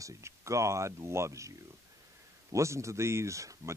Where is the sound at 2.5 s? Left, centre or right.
Right.